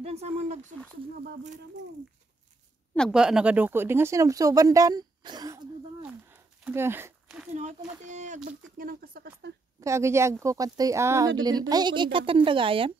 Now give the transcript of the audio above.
Dan sa mga nagsubsob nga baboy ramo. Nagaduko di nga sinubsuban dan. Ano adu nga? Ga. Kasi nangay ko mati agbagtit nga ng kasakasta. Kaagaya agko katoy aglin. Ay, ikatan dagayan.